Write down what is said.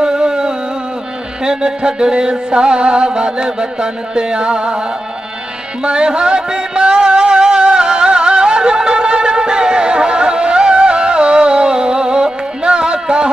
ہن ٹھڈڑے ساہ والے وطن تے آ۔ میں ہاں بیمار مرݨ تے ہاں، نہ